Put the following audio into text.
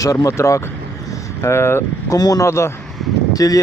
Арматрак. Кому треба.